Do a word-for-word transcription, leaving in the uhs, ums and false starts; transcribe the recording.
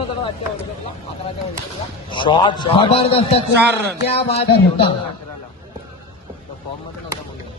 Shot. जबरदस्त. चार run. क्या बात होता.